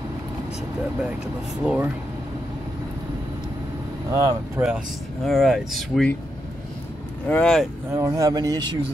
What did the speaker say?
Set that back to the floor. I'm impressed. All right, sweet. All right, I don't have any issues.